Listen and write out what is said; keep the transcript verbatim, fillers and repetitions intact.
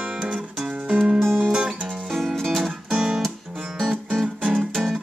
(no speech)